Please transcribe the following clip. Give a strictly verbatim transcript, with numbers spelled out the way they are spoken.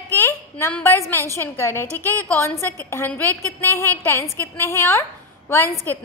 के numbers mention कर रहे हैं, ठीक है, कि कौन सा हंड्रेड कितने हैं, टेंस कितने हैं और वंस कितने।